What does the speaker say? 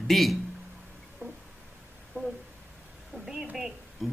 D. B. B.